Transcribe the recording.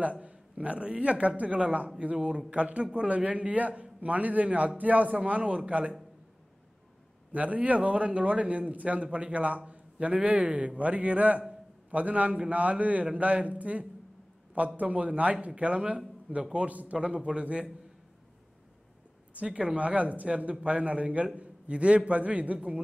நிறைய கற்றுக்கொள்ளலாம். இது ஒரு கற்றுக்கொள்ள வேண்டிய மனிதனின் அத்தியாவசியமான ஒரு கலை. நிறைய விவரங்களோடு சேர்ந்து படிக்கலாம். எனவே வருகிற 14/4/2019 ஞாயிற்றுக்கிழமை இந்த கோர்ஸ் தொடங்கப்படுது. சீக்கிரமாக அதை சேர்ந்து பயனடையுங்கள். இதே பதிவு இதுக்கு முன்.